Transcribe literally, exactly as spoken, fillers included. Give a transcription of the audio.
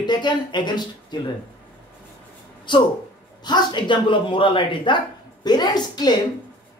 Taken against children. So, first example of moral right is that parents claim.